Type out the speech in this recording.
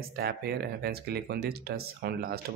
Tap here and friends click on this touch sound last.